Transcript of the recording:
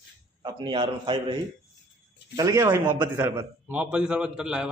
अपनी R15 रही। डल गया भाई मोहब्बती शरबत। मोहब्बती शरबत डल रहा है।